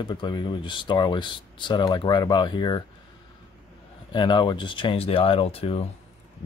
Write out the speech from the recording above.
Typically we would just start, we set it like right about here, and I would just change the idle to